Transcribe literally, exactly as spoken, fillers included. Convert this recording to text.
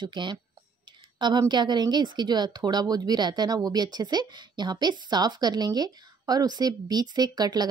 चुके हैं। अब हम क्या करेंगे, इसकी जो थोड़ा बहुत भी रहता है ना वो भी अच्छे से यहाँ पे साफ़ कर लेंगे और उसे बीच से कट लगा।